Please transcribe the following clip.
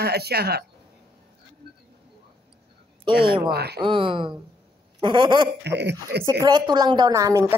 شهر. Ewa. Sikreto lang daw namin.